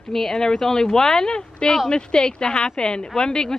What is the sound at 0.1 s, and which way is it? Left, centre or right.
A woman's voice, centre.